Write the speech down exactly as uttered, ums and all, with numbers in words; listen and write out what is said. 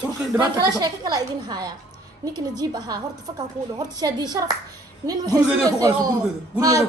Tan kale Turkiga dhibaata ku sheeko kale idin hayaa. Ninka Najiib ahaa horta fakaa kuu dhaho, horta Shaadiyo Sharaf nin waxay sugaysay Gurigeeda ku qorayso, oo- gurigeeda, gurigeeda. Haa.